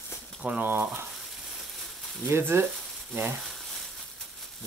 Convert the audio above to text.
この、ゆず、ね。